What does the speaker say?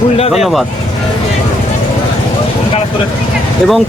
ধন্যবাদ। এবং